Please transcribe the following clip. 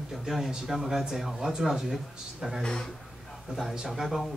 重点，因为时间无介济吼，我主要是咧大概予大家绍介讲。